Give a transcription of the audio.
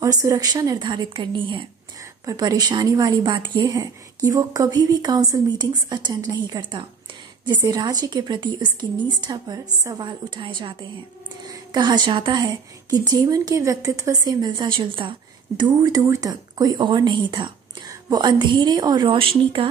और सुरक्षा निर्धारित करनी है। पर परेशानी वाली बात यह है कि वो कभी भी council meetings attend नहीं करता, जिससे राज्य के प्रति उसकी निष्ठा पर सवाल उठाए जाते हैं। कहा जाता है कि डेमन के व्यक्तित्व से मिलता जुलता दूर दूर तक कोई और नहीं था। वो अंधेरे और रोशनी का।